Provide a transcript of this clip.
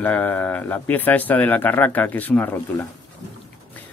La pieza esta de la carraca, que es una rótula.